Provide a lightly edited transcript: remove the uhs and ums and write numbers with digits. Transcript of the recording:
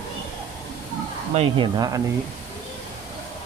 ไม่เห็นฮะอันนี้